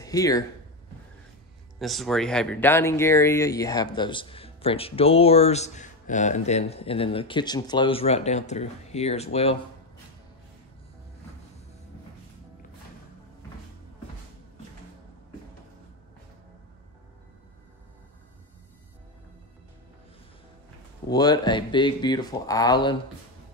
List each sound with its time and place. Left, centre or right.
0.0 s speech: centre
1.8 s speech: centre
21.1 s speech: centre